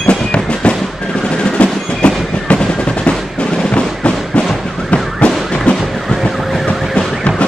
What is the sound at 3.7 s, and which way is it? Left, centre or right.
Fireworks, left.